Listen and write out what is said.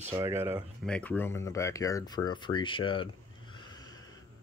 So I gotta make room in the backyard for a free shed.